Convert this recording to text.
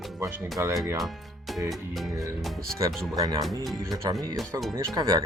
Właśnie galeria i sklep z ubraniami i rzeczami, jest to również kawiarnia.